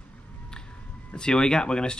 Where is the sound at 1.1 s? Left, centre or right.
Left.